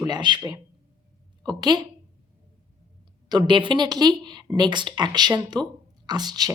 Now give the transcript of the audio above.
চলে আসবে। ওকে, তো definitely next action তো আসছে।